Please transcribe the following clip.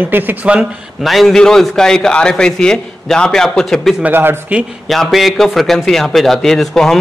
26190 इसका एक RFIC है, जहां पे आपको 26 मेगाहर्ट्ज की यहाँ पे एक फ्रिक्वेंसी यहाँ पे जाती है, जिसको हम